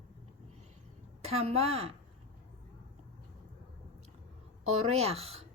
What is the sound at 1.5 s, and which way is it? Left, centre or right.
Speech, right.